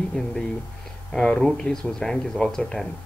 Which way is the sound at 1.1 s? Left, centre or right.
Centre.